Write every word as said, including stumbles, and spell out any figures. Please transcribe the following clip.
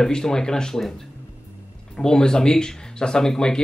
Vista, um ecrã excelente. Bom, meus amigos, já sabem como é que é.